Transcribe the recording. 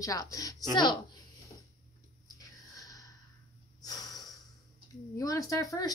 Shop. So, you want to start first?